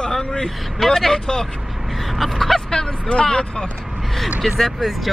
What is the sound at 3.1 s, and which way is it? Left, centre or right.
Speech, left.